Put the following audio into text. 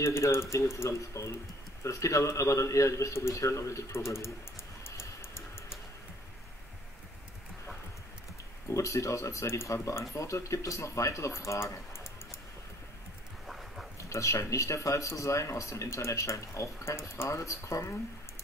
Hier wieder Dinge zusammenzubauen. Das geht aber dann eher in Richtung Return-Oriented Programming. Gut, sieht aus, als sei die Frage beantwortet. Gibt es noch weitere Fragen? Das scheint nicht der Fall zu sein. Aus dem Internet scheint auch keine Frage zu kommen.